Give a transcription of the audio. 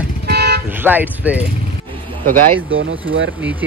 Rights पे। तो guys दोनों सुअर नीचे।